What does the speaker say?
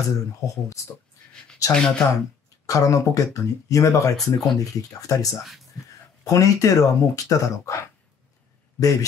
えるように頬を打つと、チャイナタウン、空のポケットに夢ばかり詰め込んで生きてきた二人さ。ポニーテールはもう切っただろうか。ベイビー。